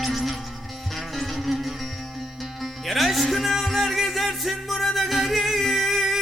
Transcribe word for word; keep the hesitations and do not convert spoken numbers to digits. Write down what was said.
Yar aşkına ağlar gezersin burada garip.